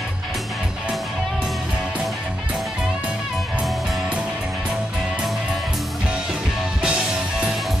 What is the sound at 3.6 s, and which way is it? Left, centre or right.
Music, centre.